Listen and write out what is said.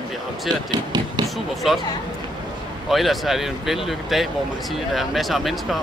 Vi har håndteret det super flot. Og ellers er det en vellykket dag, hvor man kan sige, at der er masser af mennesker.